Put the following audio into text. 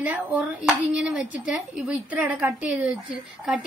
ഇതിങ്ങനെ വെച്ചിട്ട് ഇപ്പൊ ഇത്ര ഇട കട്ട് ചെയ്ത് വെച്ച് കട്ട്.